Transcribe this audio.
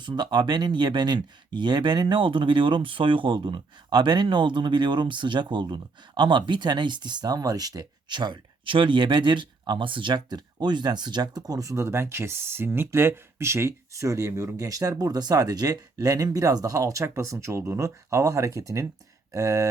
AB'nin YB'nin. YB'nin ne olduğunu biliyorum, soğuk olduğunu. AB'nin ne olduğunu biliyorum, sıcak olduğunu. Ama bir tane istisnam var işte. Çöl. Çöl YB'dir ama sıcaktır. O yüzden sıcaklık konusunda da ben kesinlikle bir şey söyleyemiyorum gençler. Burada sadece L'nin biraz daha alçak basınç olduğunu, hava hareketinin